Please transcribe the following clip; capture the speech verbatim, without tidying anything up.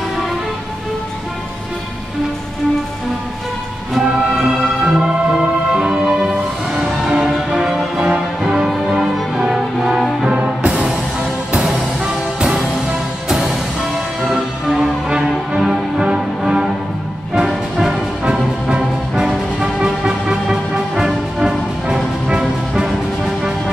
(no speech)